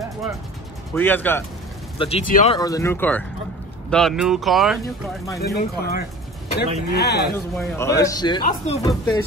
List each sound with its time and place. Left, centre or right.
0.9 s speech: centre
2.0 s speech: centre
5.4 s speech: left
7.5 s speech: centre